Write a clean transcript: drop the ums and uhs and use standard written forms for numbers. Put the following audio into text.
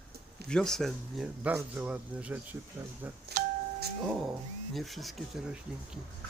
Wiosennie, bardzo ładne rzeczy, prawda? O, nie wszystkie te roślinki.